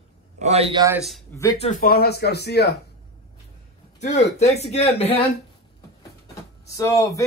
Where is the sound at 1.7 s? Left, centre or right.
Left.